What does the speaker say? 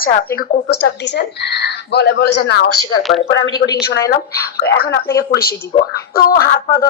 আপনি কি কুপ্রস্তাব দিছেন? বলে বলে যে না, অস্বীকার করে। পরে আমি রেকর্ডিং শোনাইলাম, এখন আপনাকে পুলিশে দিব। তো হাত পা।